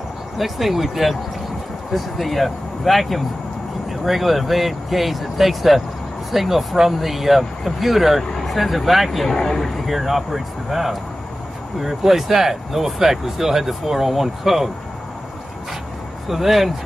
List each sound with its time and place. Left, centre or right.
0.4 s speech: centre
9.4 s speech: centre
9.8 s speech: centre
16.3 s speech: centre